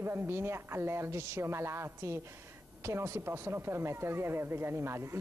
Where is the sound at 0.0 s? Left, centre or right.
Right.